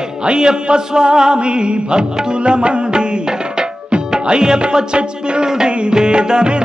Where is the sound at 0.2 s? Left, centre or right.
Right.